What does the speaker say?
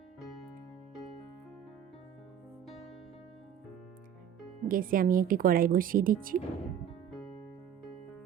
গ্যাসে আমি একটি কড়াই বসিয়ে দিচ্ছি।